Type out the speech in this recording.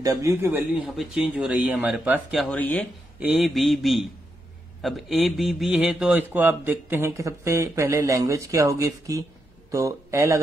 W की value यहाँ पे चेंज हो रही है हमारे पास, क्या हो रही है, ABB। अब ABB है तो इसको आप देखते हैं कि सबसे पहले लैंग्वेज क्या होगी इसकी, तो L अगर।